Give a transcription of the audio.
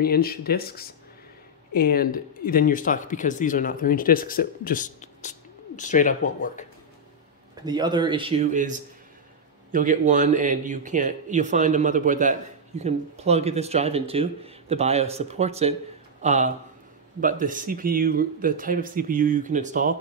3-inch discs, and then you're stuck because these are not 3-inch discs. It just straight up won't work. The other issue is you'll get one and you'll find a motherboard that you can plug this drive into. The BIOS supports it, but the CPU, the type of CPU you can install